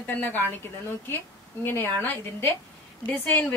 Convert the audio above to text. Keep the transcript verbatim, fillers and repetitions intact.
തന്നെ കാണിക്കുന്നത്. നോക്കി, ഇങ്ങനെയാണ് ഇതിന്റെ ഡിസൈൻ.